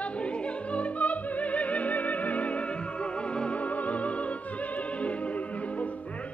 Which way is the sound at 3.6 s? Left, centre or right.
Left.